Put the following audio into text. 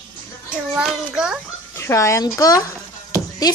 Triangle. Triangle.